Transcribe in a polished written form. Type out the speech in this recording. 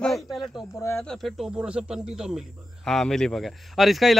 पहले टोपर आया था, फिर टोपरों से पनपी तो मिली बग। हाँ मिली बग है। और इसका।